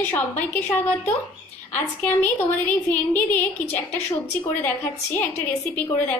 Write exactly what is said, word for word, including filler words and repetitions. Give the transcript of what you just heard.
সবাইকে স্বাগত। আজকে আমি তোমাদের এই ভেন্ডি দিয়ে কিছু একটা সবজি করে দেখাচ্ছি, একটা রেসিপি করে।